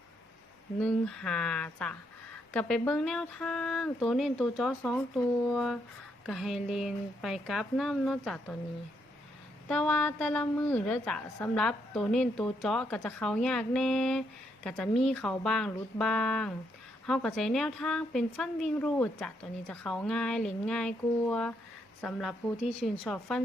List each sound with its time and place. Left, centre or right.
0.8 s a woman's voice: centre
9.6 s a woman's voice: centre